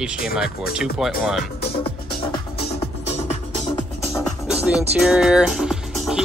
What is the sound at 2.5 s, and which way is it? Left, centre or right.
Music, left.